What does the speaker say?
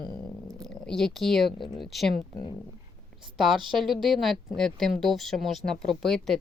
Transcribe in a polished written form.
Які чим старша людина, тим довше можна пропити.